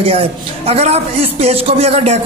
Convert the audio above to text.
गया है। अगर आप इस पेज को भी अगर